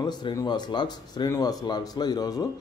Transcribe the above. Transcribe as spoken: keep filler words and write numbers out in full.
Srinivas vlogs. Srinivas వ్లాగ్స్లో ఈరోజు.